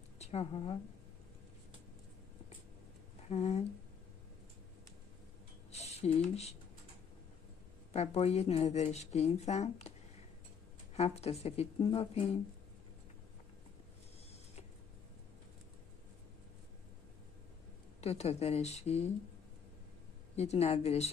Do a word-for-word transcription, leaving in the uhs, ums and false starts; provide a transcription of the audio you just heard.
چهار، پنج، شیش و با یه دونه زرشکی این سمت هفت تا سفید میبافیم، دو تا زرشکی، یه دونه از زرشکی.